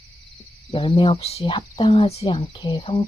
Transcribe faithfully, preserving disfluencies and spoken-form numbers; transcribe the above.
열매 없이 합당하지 않게 성.